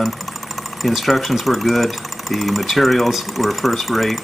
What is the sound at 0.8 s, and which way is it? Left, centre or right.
Speech, centre.